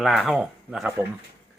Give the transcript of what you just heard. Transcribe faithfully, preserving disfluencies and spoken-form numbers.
ลาเฮ้านะครับผม